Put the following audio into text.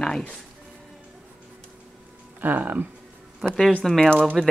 Nice. But there's the male over